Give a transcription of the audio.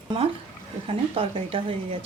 আমার এখানে তরকারিটা হয়ে গেছে।